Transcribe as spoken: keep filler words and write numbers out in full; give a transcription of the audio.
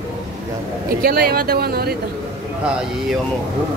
¿Y qué le llevaste bueno ahorita? Allí llevamos jugo.